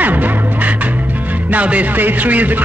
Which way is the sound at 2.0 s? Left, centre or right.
Right.